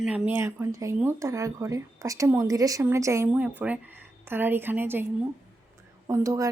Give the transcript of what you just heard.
আমি এখন যাইমু তারার ঘরে, ফার্স্টে মন্দিরের সামনে যাইমু, এরপরে তারার এখানে যাইমু। অন্ধকার।